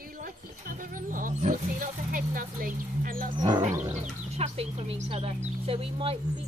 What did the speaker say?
Do like each other a lot. You'll see lots of head nuzzling and lots of affectionate chuffing from each other. So we might be